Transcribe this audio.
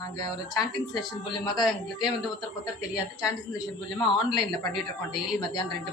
நாங்கள் ஒரு sanding session மூலியமாக, எங்களுக்கே வந்து ஒருத்தருக்கு ஒருத்தர் தெரியாது, சாண்டிங் செஷன் மூலியமாக ஆன்லைனில் பண்ணிட்டு இருக்கோம். டெய்லி மத்தியானம் 2.